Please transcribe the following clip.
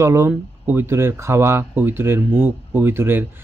চলন, কবুতরের খাওয়া, কবুতরের মুখ, কবুতরের